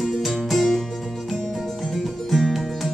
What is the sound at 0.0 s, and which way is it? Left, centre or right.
Music, centre.